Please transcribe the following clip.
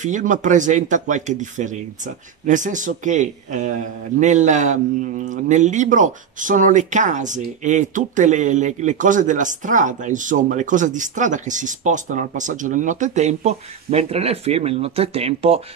Film presenta qualche differenza, nel senso che nel libro sono le case e tutte le cose della strada, insomma, le cose di strada che si spostano al passaggio del nottetempo, mentre nel film il nottetempo